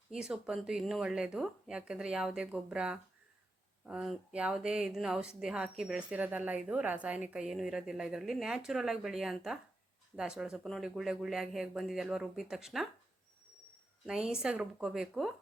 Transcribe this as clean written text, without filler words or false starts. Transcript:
ಈ ಸೊಪ್ಪಂತೂ ಇನ್ನೂ ಒಳ್ಳೆಯದು, ಯಾಕೆಂದರೆ ಯಾವುದೇ ಗೊಬ್ಬರ, ಯಾವುದೇ ಇದನ್ನ ಔಷಧಿ ಹಾಕಿ ಬೆಳೆಸಿರೋದಲ್ಲ ಇದು, ರಾಸಾಯನಿಕ ಏನೂ ಇರೋದಿಲ್ಲ ಇದರಲ್ಲಿ. ನ್ಯಾಚುರಲಾಗಿ ಬೆಳೆಯೋಂಥ ದಾಸವಾಳ ಸೊಪ್ಪು. ನೋಡಿ, ಗುಳ್ಳೆ ಗುಳ್ಳೆಯಾಗಿ ಹೇಗೆ ಬಂದಿದೆ ಅಲ್ವಾ. ರುಬ್ಬಿದ ತಕ್ಷಣ ನೈಸಾಗಿ ರುಬ್ಕೋಬೇಕು.